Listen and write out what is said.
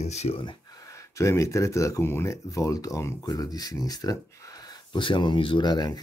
Tensione, cioè mettere tra comune volt ohm, quello di sinistra. Possiamo misurare anche.